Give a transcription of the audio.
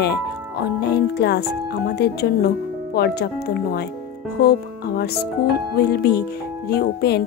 হ্যাঁ, online class আমাদের জন্য পর্যাপ্ত নয়। Hope our school will be reopened.